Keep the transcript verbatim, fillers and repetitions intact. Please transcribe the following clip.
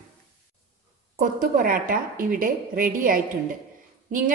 കൊത്തു പൊറാട്ട ഇവിടെ റെഡിയായിട്ടുണ്ട്. നിങ്ങൾ.